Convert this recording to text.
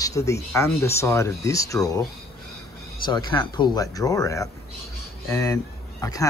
To the underside of this drawer, so I can't pull that drawer out, and I can't.